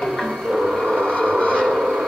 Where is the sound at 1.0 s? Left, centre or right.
Centre.